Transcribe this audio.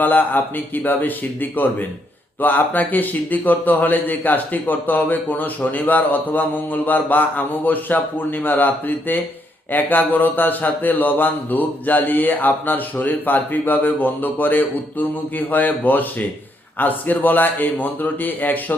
আপনি কিভাবে সিদ্ধি করবেন? তো আপনাকে সিদ্ধি করতে হলে যে কাজটি করতে হবে, কোনো শনিবার অথবা মঙ্গলবার বা অমাবস্যা পূর্ণিমা রাত্রিতে একাগ্রতার সাথে লবান ধূপ জ্বালিয়ে আপনার শরীর পারফেক্টভাবে বন্ধ করে উত্তরমুখী হয়ে বসে আজকের বলা এই মন্ত্রটি 100।